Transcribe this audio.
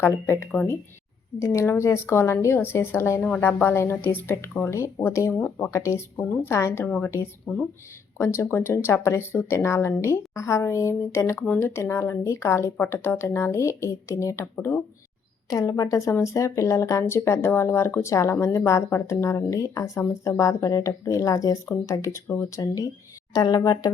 కలిపి పెట్టుకొని ఇది నిల్వ చేసుకోవాలండి. ఒక సీసాలైనా ఒక డబ్బాలైనా తీసి పెట్టుకోవాలి. ఉదయం ఒక టీ స్పూను, సాయంత్రం ఒక టీ స్పూను కొంచెం కొంచెం చప్పరిస్తూ తినాలండి. ఆహారం ఏమి తినకముందు తినాలండి. ఖాళీ పొట్టతో తినాలి. ఇది తినేటప్పుడు తెల్లబట్ట సమస్య పిల్లల కానించి పెద్దవాళ్ళ వరకు చాలామంది బాధపడుతున్నారండి. ఆ సమస్య బాధపడేటప్పుడు ఇలా చేసుకుని తగ్గించుకోవచ్చండి. తెల్లబట్ట.